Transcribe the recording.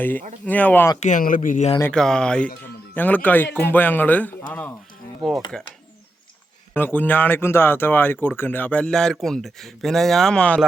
ഇനി ആ ബാക്കി ഞങ്ങൾ ബിരിയാണിയൊക്കെ ആയി ഞങ്ങൾ കഴിക്കുമ്പോൾ ഞങ്ങൾ ഓക്കെ. കുഞ്ഞാണിക്കും താത്ത വാരി കൊടുക്കുന്നുണ്ട്. അപ്പോൾ എല്ലാവർക്കും ഉണ്ട്. പിന്നെ ഞാൻ.